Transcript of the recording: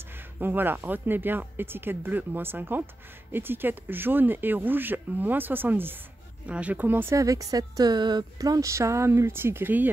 Donc voilà, retenez bien, étiquette bleue moins 50, étiquette jaune et rouge moins 70. Alors, je vais commencer avec cette plancha multigris.